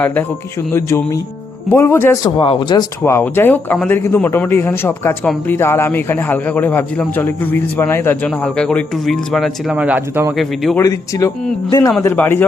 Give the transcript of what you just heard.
আর দেখো কি সুন্দর জমি, বলবো just wow, just wow. যাই হোক, আমাদের কিন্তু মোটামুটি এখানে সব কাজ কমপ্লিট। আর আমি এখানে হালকা করে ভাবছিলাম চলো একটু রিলস বানাই, তার জন্য হালকা করে একটু রিলস বানাচ্ছিলাম, আর রাজু তো আমাকে ভিডিও করে দিচ্ছিল। দেন আমাদের বাড়ি যাওয়া।